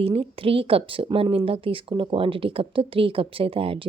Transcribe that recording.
దీన్ని 3 కప్స్, మనం ఇందాక తీసుకున్న క్వాంటిటీ కప్తో 3 కప్స్ అయితే యాడ్.